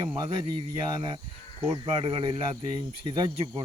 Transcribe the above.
மத ரீதியான கோட்பாடுகள் எல்லாத்தையும் சிதைச்சு.